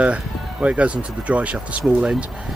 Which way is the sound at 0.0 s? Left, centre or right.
Centre.